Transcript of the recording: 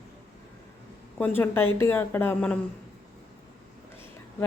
కొంచెం టైట్గా అక్కడ మనం.